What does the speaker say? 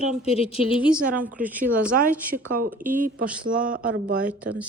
Перед телевизором включила зайчиков и пошла arbeiten.